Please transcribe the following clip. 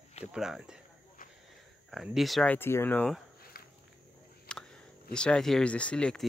to plant. And this right here now, this right here is the selected.